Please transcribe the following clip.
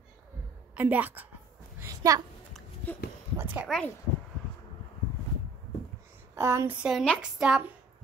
I'm back. Now, let's get ready. So next up,